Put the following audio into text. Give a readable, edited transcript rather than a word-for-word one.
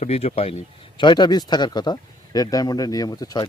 বীজও পাইনি। 6টা বীজ থাকার কথা, রেড ডায়মন্ডের নিয়ম হচ্ছে 6।